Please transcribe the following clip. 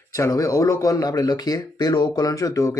ચાલો, હવે અવલોકન આપણે લખીએ. પહેલું અવકલન શું? તો?